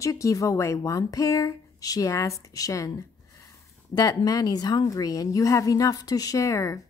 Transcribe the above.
You give away one pair? She asked Shen. That man is hungry and you have enough to share.